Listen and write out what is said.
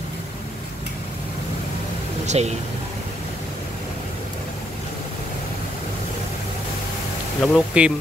Xì. Lông lô kim.